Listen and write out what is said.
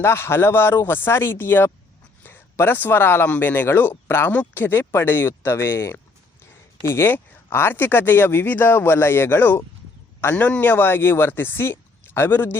ಹಲವಾರು ಹೊಸ ರೀತಿಯ ಪರಸ್ಪರಾವಲಂಬನೆಗಳು ಪ್ರಾಮುಖ್ಯತೆ ಪಡೆಯುತ್ತವೆ. ಹೀಗೆ ಆರ್ಥಿಕತೆಯ ವಿವಿಧ ವಲಯಗಳು ಅನ್ಯೋನ್ಯವಾಗಿ ವರ್ತಿಸಿ ಅಭಿವೃದ್ಧಿ.